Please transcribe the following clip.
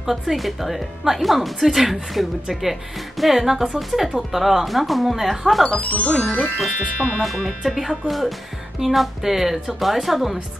がついてた、まあ今のもついてるんですけど、ぶっちゃけ。で、なんかそっちで撮ったら、なんかもうね、肌がすごいぬるっとして、しかもなんかめっちゃ美白になって、ちょっとアイシャドウの質